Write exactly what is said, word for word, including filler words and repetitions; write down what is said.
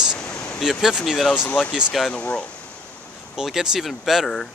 The epiphany that I was the luckiest guy in the world. Well, it gets even better.